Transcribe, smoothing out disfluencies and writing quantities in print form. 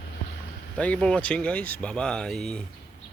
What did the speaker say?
Thank you for watching, guys. Bye bye.